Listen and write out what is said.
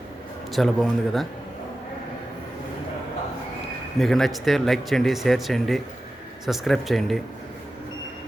చాలా బాగుంది కదా. మీకు నచ్చితే లైక్ చేయండి, షేర్ చేయండి, సబ్స్క్రైబ్ చేయండి.